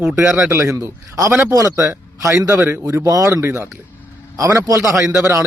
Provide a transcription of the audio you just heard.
കൂട്ടുകാരനായിട്ടുള്ള ഹിന്ദു. അവനെ പോലത്തെ ഹൈന്ദവർ ഒരുപാടുണ്ട് ഈ നാട്ടിൽ. അവനെ പോലത്തെ ഹൈന്ദവരാണ്.